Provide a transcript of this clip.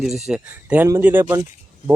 છે. ધ્યાન મંદિરે પણ.